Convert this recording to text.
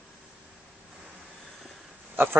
Up front.